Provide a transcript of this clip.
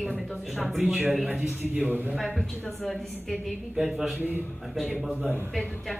Имаме този Это шанс. Притча о 10 девах, да? Това е притчата за 10 деви. Пять вошли, а пять опоздали. Пет от тях.